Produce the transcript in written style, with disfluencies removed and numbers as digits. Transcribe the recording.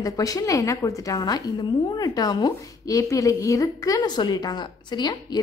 இந்த கொஷனில் என்ன கொடுத்துட்டாங்கன்னா இந்த மூணு டேர்மும் ஏபியில் இருக்குன்னு சொல்லிட்டாங்க. சரியா?